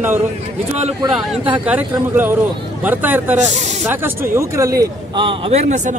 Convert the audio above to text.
ಅವರು ನಿಜವಾಗ್ಲೂ ಕೂಡ ಇಂತಹ ಕಾರ್ಯಕ್ರಮಗಳು ಅವರು ಬರ್ತಾ ಇರ್ತಾರೆ. ಸಾಕಷ್ಟು ಯುವಕರಲ್ಲಿ ಅವೇರ್ನೆಸ್ ಅನ್ನು.